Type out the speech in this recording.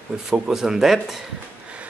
We focus on that.